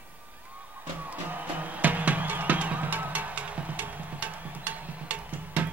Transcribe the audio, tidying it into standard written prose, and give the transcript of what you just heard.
(no speech)